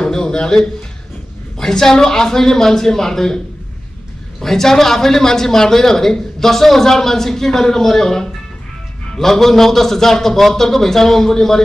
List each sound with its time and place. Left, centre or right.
0.0 s speech: centre
1.6 s speech: centre
4.4 s speech: centre